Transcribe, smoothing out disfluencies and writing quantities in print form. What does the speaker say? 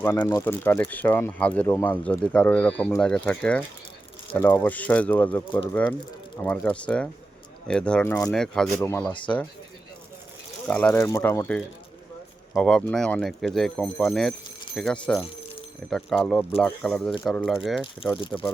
দোকানের নতুন কালেকশন হাজির রুমাল, যদি কারোর এরকম লাগে থাকে তাহলে অবশ্যই যোগাযোগ করবেন আমার কাছে। এ ধরনের অনেক হাজির রুমাল আছে, কালারের মোটামুটি অভাব নেই অনেক। এই যে কোম্পানির, ঠিক আছে, এটা কালো ব্ল্যাক কালার যদি কারো লাগে সেটাও দিতে পারবো।